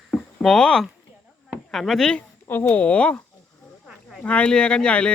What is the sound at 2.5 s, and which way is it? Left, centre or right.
Speech, left.